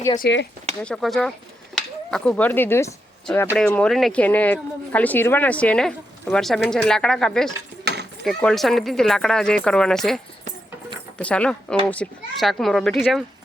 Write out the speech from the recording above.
ગયા છે, જોઈ શકો છો, આખું ભરી દીધું છે. હવે આપણે મોરી નાખીએ અને ખાલી શીરવાના છે ને. વર્ષાબેન છે લાકડા કાપે કે કોલસા નથી, તે લાકડા જે કરવાના છે. તો ચાલો, હું શાક મોરો બેઠી જાઉં.